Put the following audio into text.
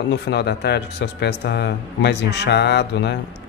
No final da tarde, que seus pés tá mais inchado, né?